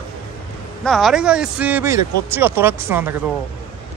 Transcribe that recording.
あれが SUV でこっちがトラックスなんだけど。